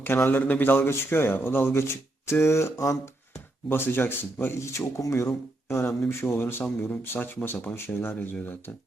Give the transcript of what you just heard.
Kenarlarında bir dalga çıkıyor ya. O dalga çıktığı an basacaksın. Bak, hiç okumuyorum. Önemli bir şey olduğunu sanmıyorum. Saçma sapan şeyler yazıyor zaten.